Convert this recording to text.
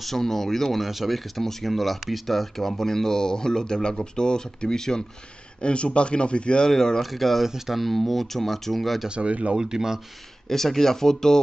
A un nuevo vídeo. Bueno, ya sabéis que estamos siguiendo las pistas que van poniendo los de Black Ops 2, Activision, en su página oficial, y la verdad es que cada vez están mucho más chungas. Ya sabéis, la última es aquella foto.